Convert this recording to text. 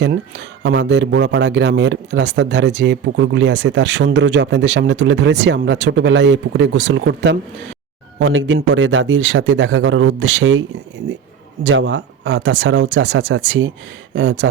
আমাদের বোড়াপাড়া গ্রামের রাস্তার ধারে যে পুকুরগুলি আছে তার সৌন্দর্য আপনাদের সামনে তুলে ধরেছি। আমরা ছোটবেলায় এই পুকুরে গোসল করতাম। অনেকদিন পরে দাদির সাথে দেখা করার উদ্দেশ্যেই যাওয়া। তাছাড়াও চাচা চাচি।